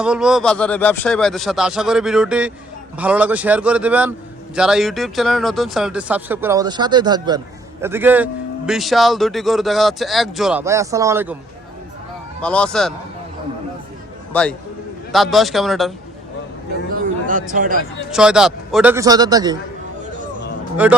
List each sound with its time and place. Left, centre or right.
0.0 s speech: centre
12.4 s speech: centre
14.3 s speech: centre
16.9 s a sound: right
17.5 s speech: right
18.1 s speech: centre
20.8 s speech: centre